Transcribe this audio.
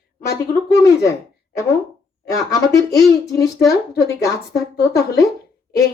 মাটিগুলো কমে যায়। এবং আমাদের এই জিনিসটা যদি গাছ থাকতো তাহলে এই।